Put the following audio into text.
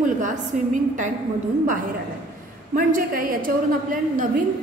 मुलगा स्विमिंग टँकमधून बाहेर आला. म्हणजे काय, याच्यावरून आपल्याला नवीन.